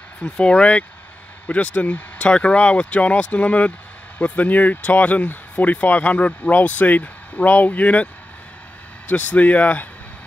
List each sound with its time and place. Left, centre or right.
0.2 s speech: centre